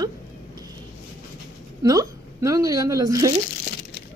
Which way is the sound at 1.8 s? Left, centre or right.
Centre.